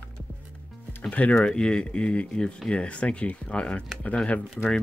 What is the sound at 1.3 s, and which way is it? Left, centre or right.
Speech, centre.